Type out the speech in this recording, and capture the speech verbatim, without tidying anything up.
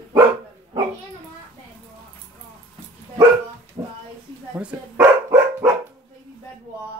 And I'm at bedrock. Bedrock, guys. He's at What is it? Bedrock. Little baby bedrock.